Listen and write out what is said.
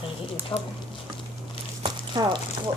Gonna get you in trouble. How?